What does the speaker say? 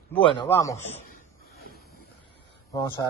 Bueno, vamos. Vamos a